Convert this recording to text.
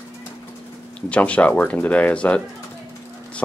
Jump shot working today, is that